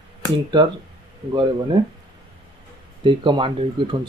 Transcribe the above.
Enter गऱ्यो भने त्यही कमान्ड रिपिट हुन्छ।